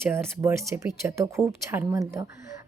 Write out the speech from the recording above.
बर्ड्सचे picture तो खूप छान म्हणतो.